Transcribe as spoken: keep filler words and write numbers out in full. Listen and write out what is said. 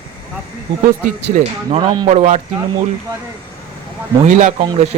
উপস্থিত ছিলেন ন নম্বর ওয়ার্ড তৃণমূল মহিলা কংগ্রেসের।